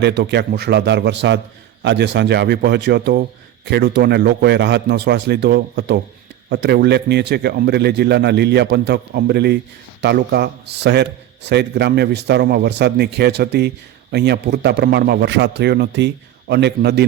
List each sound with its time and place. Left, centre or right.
0.0 s a man's voice: right